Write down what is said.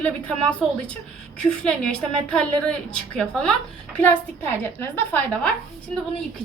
Bir temas olduğu için küfleniyor. İşte metalleri çıkıyor falan. Plastik tercih etmenizde fayda var. Şimdi bunu yıkayacağım.